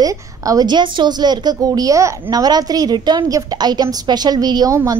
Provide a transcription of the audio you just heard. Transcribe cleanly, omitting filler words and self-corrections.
விஜயா ஸ்டோர்ஸில் இருக்கக்கூடிய Navaratri return gift item special வீடியோவும் வந்து.